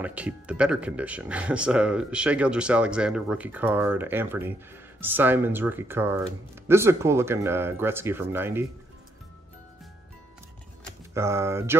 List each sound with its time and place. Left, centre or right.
0.0 s speech: centre
11.1 s speech: centre